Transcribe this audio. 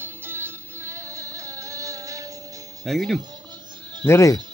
Ben gidiyorum. Nereye?